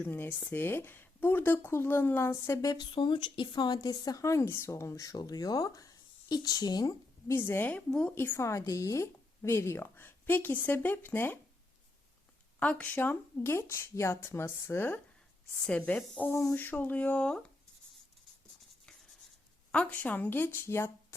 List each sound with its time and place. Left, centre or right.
0.1 s speech: left
2.6 s speech: left
3.5 s a woman's voice: left
4.9 s speech: left
7.3 s speech: left
7.7 s speech: centre
8.1 s speech: left
8.4 s speech: left
12.5 s speech: centre
15.9 s speech: centre
19.7 s speech: centre; by 20.9 s left